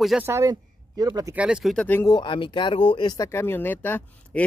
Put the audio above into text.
Pues ya saben, quiero platicarles que ahorita tengo a mi cargo esta camioneta.